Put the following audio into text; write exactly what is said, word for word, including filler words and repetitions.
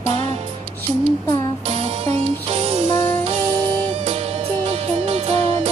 ตาฉันตาฝาดไปใช่ไหม ที่เห็นเธอ